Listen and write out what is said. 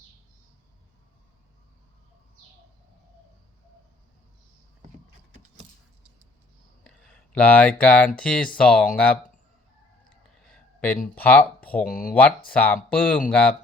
รายการที่สองครับ เป็นพระผงวัดสามปื้มครับ